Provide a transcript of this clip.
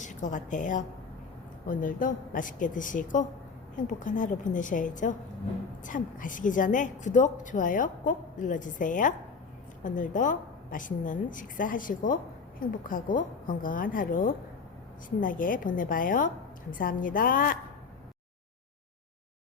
것 같아요. 오늘도 맛있게 드시고 행복한 하루 보내셔야죠. 참 가시기 전에 구독, 좋아요 꼭 눌러주세요. 오늘도 맛있는 식사하시고 행복하고 건강한 하루 신나게 보내봐요. 감사합니다.